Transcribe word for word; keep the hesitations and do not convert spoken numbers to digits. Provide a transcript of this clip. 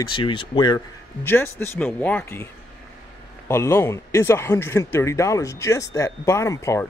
Series, where just this Milwaukee alone is a hundred thirty dollars, just that bottom part.